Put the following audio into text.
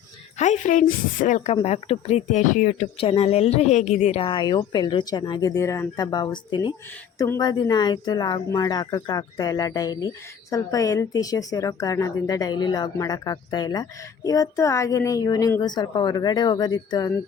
Hi friends, welcome back to Preethi Aishu YouTube channel. ಎಲ್ಲರೂ ಹೇಗಿದ್ದೀರಾ? I hope ಎಲ್ಲರೂ ಚೆನ್ನಾಗಿದ್ದೀರಾ ಅಂತ ಭಾವಿಸ್ತೀನಿ. ತುಂಬ ದಿನ ಆಯಿತು ಲಾಗ್ ಮಾಡಿ ಹಾಕೋಕ್ಕಾಗ್ತಾಯಿಲ್ಲ. ಡೈಲಿ ಸ್ವಲ್ಪ ಹೆಲ್ತ್ ಇಶ್ಯೂಸ್ ಇರೋ ಕಾರಣದಿಂದ ಡೈಲಿ ಲಾಗ್ ಮಾಡೋಕ್ಕಾಗ್ತಾಯಿಲ್ಲ. ಇವತ್ತು ಹಾಗೆಯೇ ಈವ್ನಿಂಗು ಸ್ವಲ್ಪ ಹೊರಗಡೆ ಹೋಗೋದಿತ್ತು.